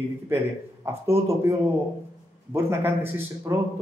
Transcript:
Wikipedia. Αυτό το οποίο μπορείτε να κάνετε εσείς σε πρώτο